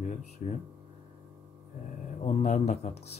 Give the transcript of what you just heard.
Suyun. Onların da katkısı.